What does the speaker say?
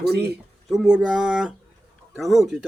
คน สมมุติว่า ถ้าเฮาสิ